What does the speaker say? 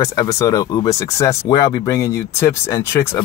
First episode of Uber Success, where I'll be bringing you tips and tricks.